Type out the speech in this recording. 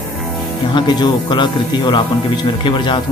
यहाँ के जो कलाकृति है ओला आप मन के बीच में रखे बर जात हूँ।